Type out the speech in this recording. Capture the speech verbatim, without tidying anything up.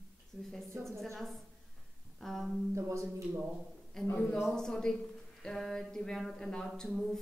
So wie Festsetzungserlass. Um, There was a new law. A new Oh, yes. law, so they, uh, they were not allowed to move.